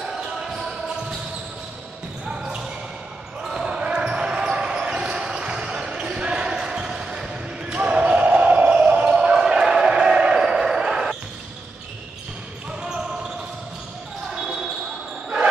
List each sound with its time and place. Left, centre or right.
0.0 s basketball bounce: centre
2.2 s basketball bounce: centre
14.3 s basketball bounce: centre